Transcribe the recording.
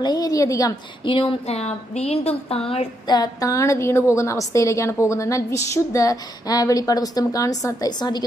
വളരെയധികം വീണ്ടും താണ് വീണു പോകുന്ന അവസ്ഥയിലേക്കാണ് പോകുന്നത്. എന്നാൽ വിശുദ്ധ വെളിപ്പാട് പുസ്തകം കാണാൻ സാധിക്കും.